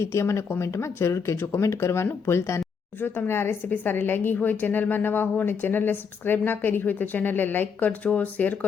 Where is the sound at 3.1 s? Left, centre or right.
Left.